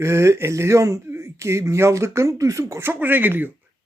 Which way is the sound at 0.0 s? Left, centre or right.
Right.